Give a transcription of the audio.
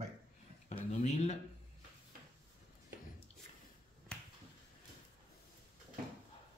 Vai. Prendo 1000.